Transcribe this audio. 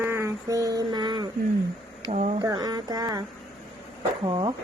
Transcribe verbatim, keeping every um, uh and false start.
เซมา อืมตอ ตออาตา ขอ